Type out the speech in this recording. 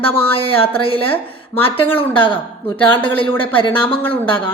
അനന്തമായ യാത്രയിൽ മാറ്റങ്ങളുണ്ടാകാം, നൂറ്റാണ്ടുകളിലൂടെ പരിണാമങ്ങളുണ്ടാകാം.